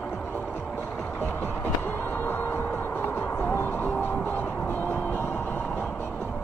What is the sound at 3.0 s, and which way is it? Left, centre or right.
Music, left.